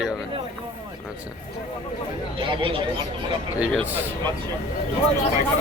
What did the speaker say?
হবে। আচ্ছা, ঠিক আছে।